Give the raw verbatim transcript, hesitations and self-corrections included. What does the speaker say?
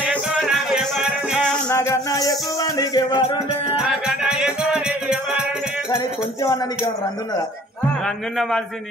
నాకన్నా ఎక్కువ నీకెవరుండే? కానీ కొంచెం అన్న నీకు రందున్నదా? రందున్న మనిషి.